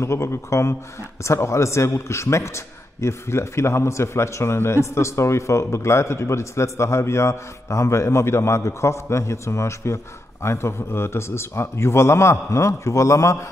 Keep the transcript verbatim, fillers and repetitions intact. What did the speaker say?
Rübergekommen. Ja. Es hat auch alles sehr gut geschmeckt. Ihr, viele, viele haben uns ja vielleicht schon in der Insta-Story begleitet über das letzte halbe Jahr. Da haben wir immer wieder mal gekocht. Ne? Hier zum Beispiel Eintopf, äh, das ist Yuvalama, ne? Yuvalama.